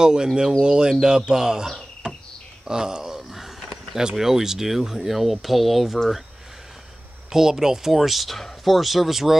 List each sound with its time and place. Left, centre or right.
0.0 s speech: centre
2.0 s insect: right
2.6 s a sound: centre
4.2 s speech: centre
7.3 s speech: centre